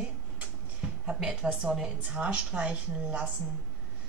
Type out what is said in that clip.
Habe mir etwas Sonne ins Haar streichen lassen.